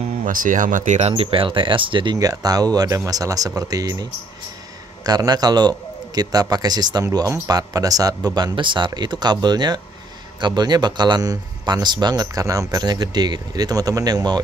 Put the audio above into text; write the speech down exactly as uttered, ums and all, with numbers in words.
Masih amatiran di P L T S, jadi nggak tahu ada masalah seperti ini. Karena kalau kita pakai sistem dua puluh empat pada saat beban besar itu kabelnya, kabelnya bakalan panas banget karena ampernya gede gitu. Jadi teman-teman yang mau